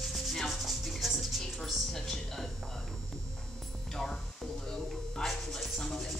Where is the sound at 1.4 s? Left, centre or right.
Centre.